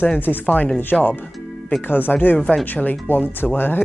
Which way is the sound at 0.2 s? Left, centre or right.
Left.